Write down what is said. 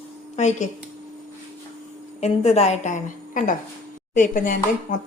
നോക്കിക്കേ എന്ത് ഇതായിട്ടാണ് കണ്ടോ. ഇപ്പം ഞാൻ.